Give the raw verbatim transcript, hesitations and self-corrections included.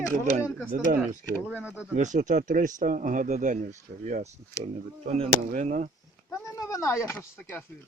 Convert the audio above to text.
Половинка стандарт, Даданівського. Половина Даданівського. Висота триста, ага, Даданівського, ясно. То не, то не новина. Та не новина, я щось таке собі.